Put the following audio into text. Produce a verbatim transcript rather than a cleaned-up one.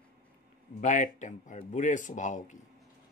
Bad tempered, बुरे स्वभाव की।